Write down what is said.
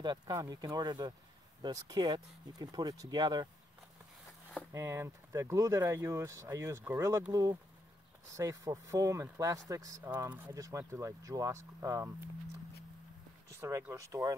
.com. You can order this kit. You can put it together. And the glue that I use Gorilla Glue, safe for foam and plastics. I just went to like Jewel, just a regular store.